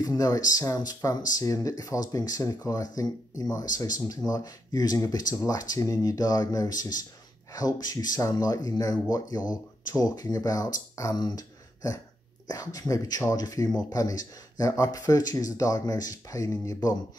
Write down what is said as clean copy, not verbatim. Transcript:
Even though it sounds fancy, and if I was being cynical, I think you might say something like using a bit of Latin in your diagnosis helps you sound like you know what you're talking about and helps you maybe charge a few more pennies. Now, I prefer to use the diagnosis pain in your bum.